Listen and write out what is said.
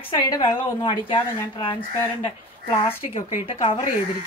Side വെള്ളമൊന്നും അടിക്കാതെ ഞാൻ ട്രാൻസ്പാരന്റ് പ്ലാസ്റ്റിക് ഒക്കെ ഇട്ട് കവർ ചെയ്തിരിക്കും.